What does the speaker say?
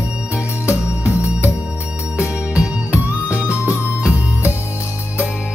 (no speech)